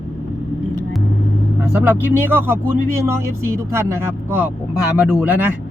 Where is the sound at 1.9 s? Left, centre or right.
Centre.